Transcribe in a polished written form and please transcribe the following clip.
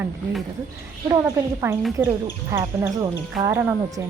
Continue ചെയ്തത്. ഇവിടെ വന്നപ്പോൾ എനിക്ക് ഭയങ്കര ഒരു ഹാപ്പിനെസ് തോന്നി. കാരണം എന്ന് വെച്ച് കഴിഞ്ഞാൽ.